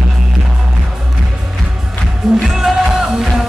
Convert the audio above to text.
Your love.